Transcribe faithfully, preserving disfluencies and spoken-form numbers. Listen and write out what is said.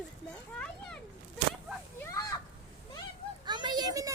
Hayır. Meyve yok. Ama yemin.